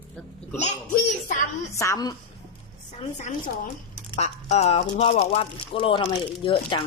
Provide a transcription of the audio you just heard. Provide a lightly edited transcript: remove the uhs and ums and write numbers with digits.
และที่ซ้ำ ซ้ำ ซ้ำซ้ำสอง ปะคุณพ่อบอกว่าโกโลทำไมเยอะจัง